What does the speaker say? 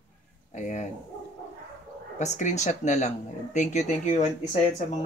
Ayan. Pa-screenshot na lang. Ayan. Thank you, thank you. Isa yan sa mga